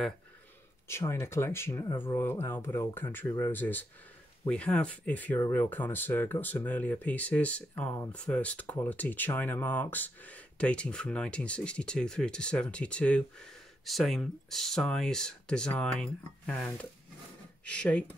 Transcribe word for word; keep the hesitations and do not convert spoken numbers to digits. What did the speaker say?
China collection of Royal Albert Old Country Roses. We have, if you're a real connoisseur, got some earlier pieces on first quality china marks dating from nineteen sixty-two through to seventy-two. Same size, design and shape.